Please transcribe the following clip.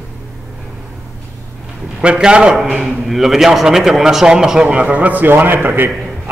In quel caso lo vediamo solamente con una somma, solo con una traslazione, perché